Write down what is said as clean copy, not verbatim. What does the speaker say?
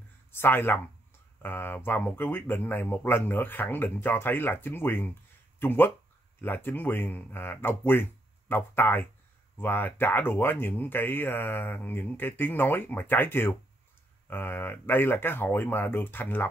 Sai lầm. Và một cái quyết định này một lần nữa khẳng định cho thấy là chính quyền Trung Quốc là chính quyền độc quyền, độc tài và trả đũa những cái tiếng nói mà trái chiều. Đây là cái hội mà được thành lập.